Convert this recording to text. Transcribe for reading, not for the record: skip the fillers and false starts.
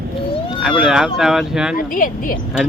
આપણે આવતા વર્ષે દે દે.